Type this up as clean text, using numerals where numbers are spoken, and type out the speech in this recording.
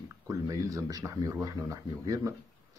كل ما يلزم باش نحمي روحنا ونحمي غيرنا.